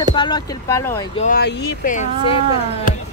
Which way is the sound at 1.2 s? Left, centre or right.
Left.